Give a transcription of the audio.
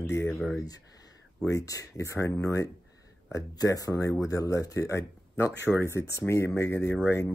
The average, which if I knew it, I definitely would have left it. I'm not sure if it's me making it rain.